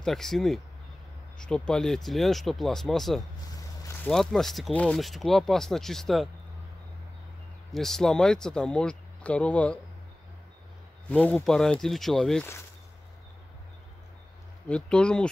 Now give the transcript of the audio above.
Токсины, что полиэтилен, что пластмасса. Ладно, стекло, но стекло опасно чисто. Если сломается, там может корова ногу поранить или человек. Это тоже.